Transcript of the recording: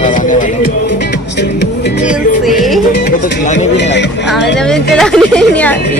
तो चलाने भी नहीं आती। हाँ, मुझे चलाने नहीं आती।